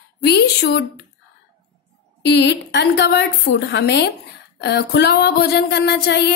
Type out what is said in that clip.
We should eat uncovered food. हमें खुला हुआ भोजन करना चाहिए।